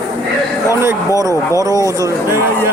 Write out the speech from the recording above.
অনেক বড় বড় ওজনের।